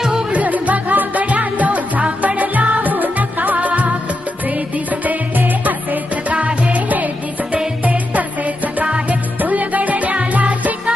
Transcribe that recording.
उघडून बघा गड्यांनो, झापड लावू नका. जे दिसते ते असेच काहे, हे दिसते ते तसेच काहे, उलगडण्याला शिका.